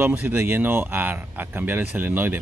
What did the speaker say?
Vamos a ir de lleno a cambiar el solenoide.